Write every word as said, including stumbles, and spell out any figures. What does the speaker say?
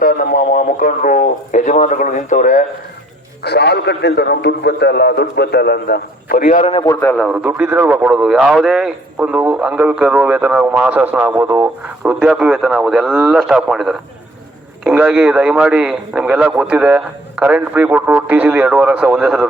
ನಮ್ಮ ಮ- ಮುಖಂಡರು, ಯಜಮಾನರುಗಳು ನಿಂತವ್ರೆ, ಸಾಲ್ ಕಟ್ಟಿ ನಿಂತವ್ರೆ, ನಮ್ ದುಡ್ಡು ಬರ್ತಾ ಇಲ್ಲ, ದುಡ್ಡು ಬರ್ತಾ ಇಲ್ಲ ಅಂತ. ಪರಿಹಾರನೇ ಕೊಡ್ತಾ ಇಲ್ಲ ಅವರು. ದುಡ್ಡಿದ್ರಲ್ವಾ ಕೊಡೋದು? ಯಾವುದೇ ಒಂದು ಅಂಗವಿಕಲರು ವೇತನ, ಮಾಸಾಶನ ಆಗ್ಬೋದು, ವೃದ್ಧಾಪ್ಯ ವೇತನ ಆಗ್ಬೋದು, ಎಲ್ಲ ಸ್ಟಾಪ್ ಮಾಡಿದ್ದಾರೆ. ಹಿಂಗಾಗಿ ದಯಮಾಡಿ, ನಿಮ್ಗೆಲ್ಲ ಗೊತ್ತಿದೆ, ಕರೆಂಟ್ ಫ್ರೀ ಕೊಟ್ಟರು, ಟಿ ಸಿಲಿ ಎರಡೂವರೆ ಲಕ್ಷ ಒಂದೇ ಸಲ.